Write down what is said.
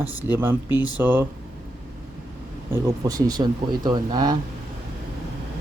5 piso. May composition po ito na.